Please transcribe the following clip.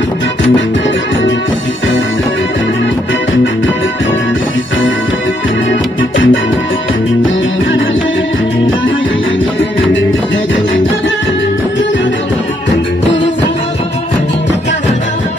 (no speech)